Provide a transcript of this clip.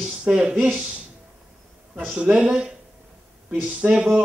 Πιστεύεις, να σου λένε πιστεύω.